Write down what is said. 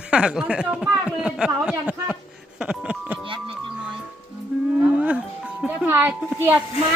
บรรจงมากเลยเหลาอย่างคัก ยัดในจังน้อย จะถ่ายเกียรติมา